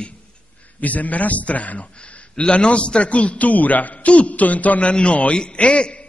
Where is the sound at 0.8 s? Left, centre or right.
Left.